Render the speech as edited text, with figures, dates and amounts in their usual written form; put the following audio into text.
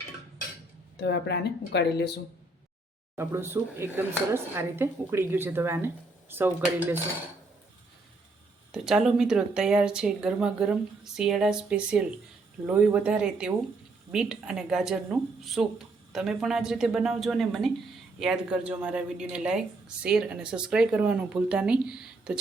તો આપણે આને ઉકાળી લેશું. આપણું સૂપ એકદમ સરસ આ રીતે ઉકળી ગયું છે, તો હવે આને સર્વ કરી લેશું. તો ચાલો મિત્રો, તૈયાર છે ગરમા ગરમ શિયાળા સ્પેશિયલ લોહી વધારે તેવું બીટ અને ગાજરનું સૂપ. તમે પણ આ જ રીતે બનાવજો અને મને યાદ કરજો. મારા વિડીયોને લાઇક, શેર અને સબસ્ક્રાઈબ કરવાનું ભૂલતા નહીં. તો.